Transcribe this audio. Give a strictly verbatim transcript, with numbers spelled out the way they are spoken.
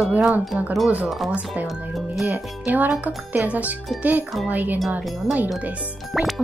ブラウンとなんかローズを合わせたような色味で、柔らかくて優しくて可愛げのあるような色です。はい。